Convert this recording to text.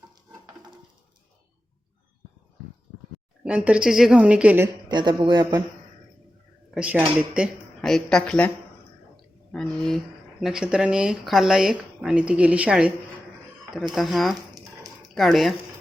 नंतरचे जे घावणे केले ते आता बघूया आपण कसे आलेत ते. हा एक टाकला आणि नक्षत्राने खाल्ला एक आणि ती गेली शाळेत. तर आता हा काढूया.